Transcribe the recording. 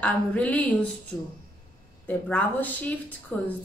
I'm really used to the Bravo Shift because